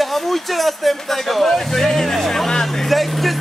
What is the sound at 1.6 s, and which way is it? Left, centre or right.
Vehicle, centre.